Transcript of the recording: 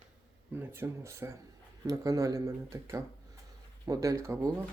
На цьому все. На каналі в мене така моделька була.